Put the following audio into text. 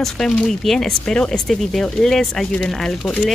Nos fue muy bien, espero este video les ayude en algo.